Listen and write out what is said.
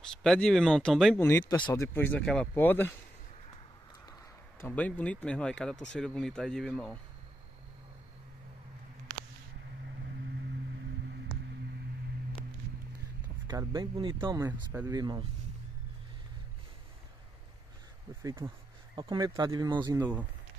Os pés de limão estão bem bonitos, pessoal, depois daquela poda. Estão bem bonitos mesmo aí, cada touceira bonita aí de limão. Então, ficaram bem bonitão mesmo os pés de limão. Foi feito. Olha como ele tá de limãozinho novo.